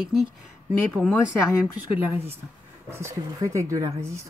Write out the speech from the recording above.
Technique, mais pour moi, c'est rien de plus que de la résistance. C'est ce que vous faites avec de la résistance.